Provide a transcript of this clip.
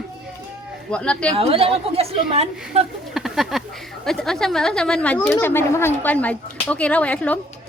Wa na te. Ah, wala man kog asluman. Unsa man Madge, unsa man imong kuan Madge? Okay ra way aslom?